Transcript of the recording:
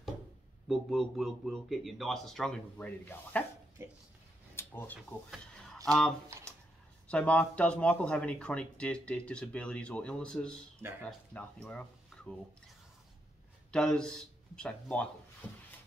We'll get you nice and strong and ready to go, okay? Yeah. Awesome, cool. So Mark, does Michael have any chronic disabilities or illnesses? No. Nothing you're aware of? Cool. Michael,